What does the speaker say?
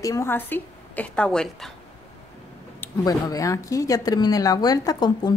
Repetimos así esta vuelta. Bueno, vean aquí ya terminé la vuelta con punto.